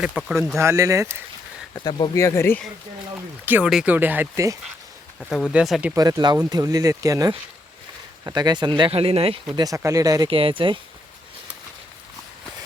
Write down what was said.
पकडून झालेले आहेत. आता बघूया घरी केवढे केवढे आहेत ते. आता उद्यासाठी परत लावून ठेवलेले आहेत कॅनं. आता काय संध्याकाळी नाही, उद्या सकाळी डायरेक्ट यायचं आहे.